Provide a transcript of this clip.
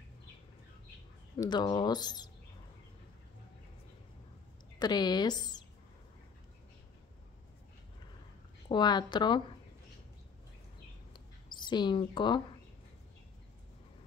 2, 3, 4, 5.